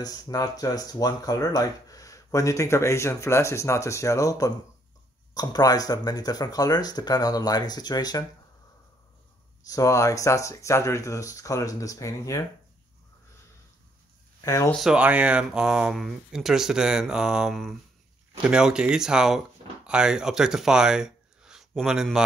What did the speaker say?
It's not just one color. Like when you think of Asian flesh, it's not just yellow, but comprised of many different colors depending on the lighting situation. So I exaggerated those colors in this painting here. And also I am interested in the male gaze, how I objectify women in